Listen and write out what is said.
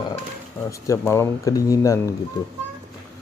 Setiap malam kedinginan gitu.